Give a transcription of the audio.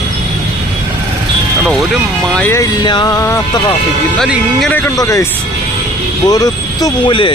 കണ്ടോ, ഒരു മഴയില്ലാത്ത ട്രാഫിക്. എന്നാലും ഇങ്ങനെയൊക്കെ ഉണ്ടോ ഗൈസ്? വെറുത്തു പോലെ.